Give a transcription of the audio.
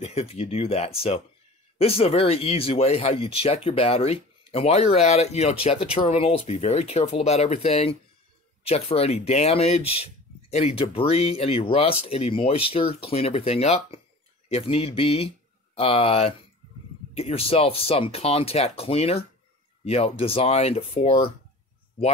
if you do that. So this is a very easy way how you check your battery. And while you're at it, check the terminals, be very careful about everything. Check for any damage, any debris, any rust, any moisture. Clean everything up. If need be, get yourself some contact cleaner, designed for